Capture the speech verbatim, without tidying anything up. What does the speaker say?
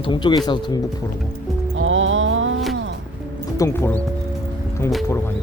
동쪽에 있어서 동북포로고 아. 북동포로, 동북포로가 아니고.